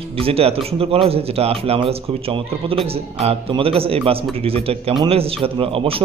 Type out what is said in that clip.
ডিজাইনটা এত সুন্দর করা হয়েছে যেটা আসলে আমার কাছে খুবই চমৎকার মতো লেগেছে। আর তোমাদের কাছে এই বাসমুটির ডিজাইনটা কেমন লেগেছে সেটা তোমরা অবশ্যই।